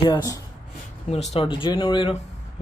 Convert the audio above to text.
Yes, I'm gonna start the generator.